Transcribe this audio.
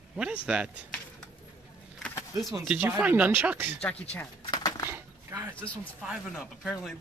What is that? This one's Did you find nunchucks? Jackie Chan. Guys, this one's 5 and up. Apparently.